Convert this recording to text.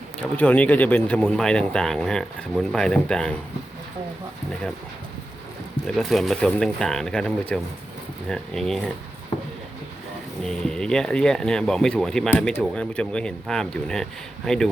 ครับผู้ชมนี่ก็จะเป็นสมุนไพรต่างๆนะฮะสมุนไพรต่างๆนะครับ แล้วก็ส่วนผสมต่างๆนะครับท่านผู้ชมนะฮะอย่างนี้ฮะ นี่แยะแยะนะฮะบอกไม่ถูกอธิบายไม่ถูกท่านผู้ชมก็เห็นภาพอยู่นะฮะให้ดู